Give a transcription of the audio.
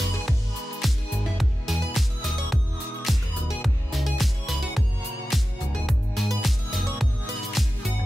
(no speech)